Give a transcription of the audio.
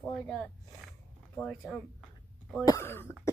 For some.